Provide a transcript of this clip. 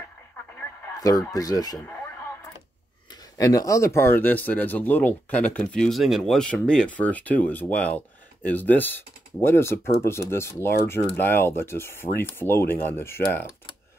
Third position. And the other part of this that is a little kind of confusing, and was for me at first too as well, is this: what is the purpose of this larger dial that's just free floating on the shaft?